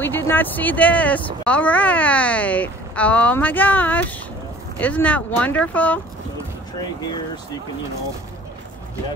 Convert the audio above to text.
We did not see this. All right. Oh my gosh. Isn't that wonderful? So there's a tray here so you can, you know.